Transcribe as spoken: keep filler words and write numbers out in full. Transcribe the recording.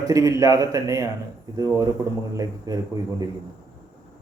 വേർതിരിവില്ലാതെ തന്നെയാണ് ഇത് ഓരോ കുടുംബങ്ങളിലേക്ക് കയറിപ്പോയിക്കൊണ്ടിരിക്കുന്നത്.